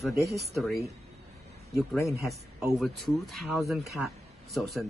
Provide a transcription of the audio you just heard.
For this history, Ukraine has over 2,000 castles and